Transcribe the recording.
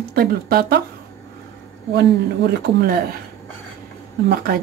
طيب البطاطا ونوريكم المقادير.